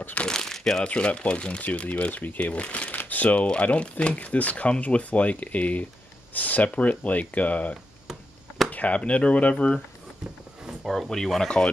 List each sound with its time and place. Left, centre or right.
0.3 s crumpling: centre
0.8 s speech: left
10.9 s speech: centre